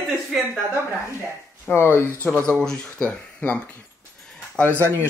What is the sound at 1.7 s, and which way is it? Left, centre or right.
Speech, left.